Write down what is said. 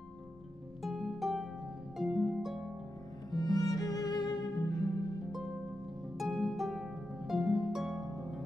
(no speech)